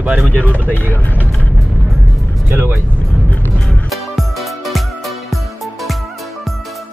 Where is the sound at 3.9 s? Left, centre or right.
Centre.